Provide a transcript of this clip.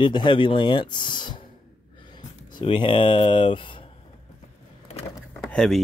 Did the Heavy Lance. So we have Heavy.